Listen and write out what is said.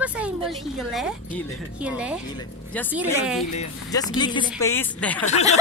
Basahin mo, Gile? Gile. Gile? Just Gile. Just click his face there.